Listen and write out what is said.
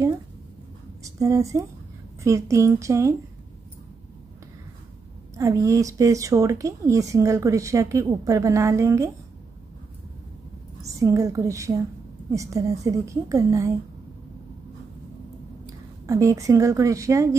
इस तरह से, फिर 3 चैन। अब ये स्पेस छोड़ के ये सिंगल क्रोशिया के ऊपर बना लेंगे सिंगल क्रोशिया, इस तरह से देखिए करना है। अब एक सिंगल क्रोशिया।